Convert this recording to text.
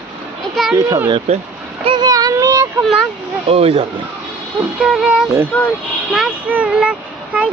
কে খাবে আপনি? আমি এখন মাছ। ওই যাবে। উত্তরে মাছ।